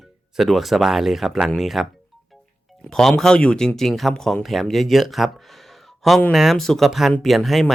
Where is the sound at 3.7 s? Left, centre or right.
Centre.